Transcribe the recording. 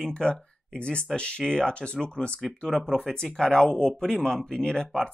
Fiindcă există și acest lucru în Scriptură, profeții care au o primă împlinire parțială.